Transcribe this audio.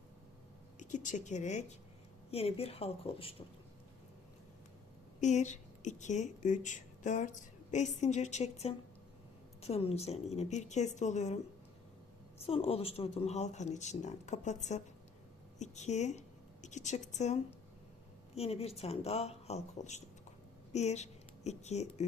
2 çekerek yeni bir halka oluşturdum. 1, 2, 3, 4, 5 zincir çektim. Tığımın üzerine yine bir kez doluyorum. Son oluşturduğum halkanın içinden kapatıp 2, 2 çıktım. Yeni bir tane daha halka oluşturduk. 1, 2,